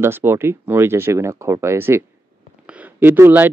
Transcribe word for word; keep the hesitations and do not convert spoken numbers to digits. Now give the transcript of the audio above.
The spot মৰি যাইছে কিনে খবৰ পাই আছে। এইটো লাইট।